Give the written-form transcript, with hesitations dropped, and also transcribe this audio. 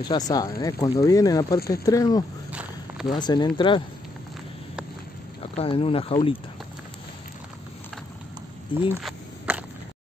Ya saben, ¿eh? Cuando vienen a Parque Extremo, lo hacen entrar acá en una jaulita. Y